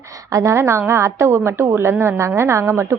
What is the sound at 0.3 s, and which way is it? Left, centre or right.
A woman's voice, right.